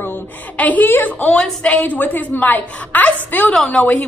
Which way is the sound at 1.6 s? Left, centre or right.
Left.